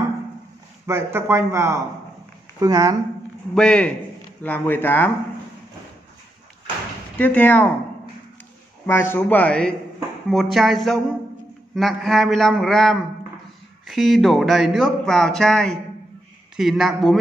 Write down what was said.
Vậy ta khoanh vào phương án B là 18. Tiếp theo, bài số 7, một chai rỗng nặng 25 gram, khi đổ đầy nước vào chai thì nặng 40.